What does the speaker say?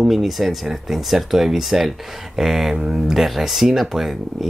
Luminiscencia en este inserto de bisel de resina, pues.